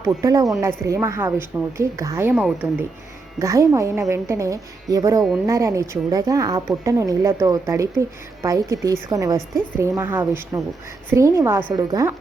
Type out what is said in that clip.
పుట్టలో ఉన్న శ్రీ మహావిష్ణువుకి గాయమవుతుంది. గాయమైన వెంటనే ఎవరో ఉన్నారని చూడగా ఆ పుట్టను నీళ్లతో తడిపి పైకి తీసుకొని వస్తే శ్రీ మహావిష్ణువు శ్రీనివాసుడుగా.